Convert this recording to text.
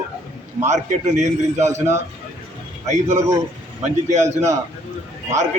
Market నియంత్రించాల్సిన, రైతులకు మంచి చేయాల్సిన మార్కెట్.